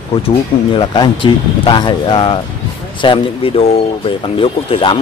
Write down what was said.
Cô chú cũng như là các anh chị, chúng ta hãy xem những video về Văn Miếu Quốc Tử Giám.